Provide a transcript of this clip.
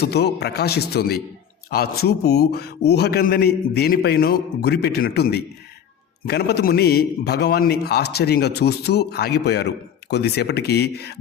ప్రకాశిస్తుంది. ఆ చూపు ఊహకందని దేనిపైనో గురిపెట్టినట్టుంది. గణపతి ముని భగవాన్ని ఆశ్చర్యంగా చూస్తూ ఆగిపోయారు. కొద్దిసేపటికి.